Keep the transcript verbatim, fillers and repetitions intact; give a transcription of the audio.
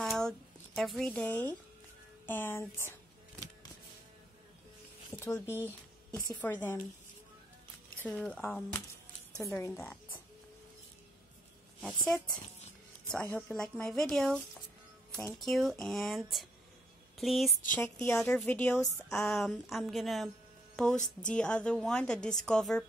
Child every day, and it will be easy for them to um, to learn that. That's it. So I hope you like my video. Thank you, and please check the other videos. Um, I'm gonna post the other one, the Discover.